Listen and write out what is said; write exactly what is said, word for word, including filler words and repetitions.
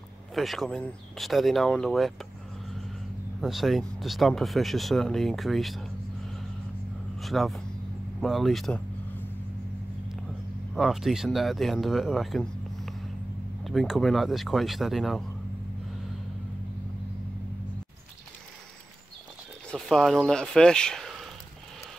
Fish coming steady now on the whip. I say the stamper fish has certainly increased. Should have, well, at least a half decent net at the end of it, I reckon. They've been coming like this quite steady now. It's the final net of fish.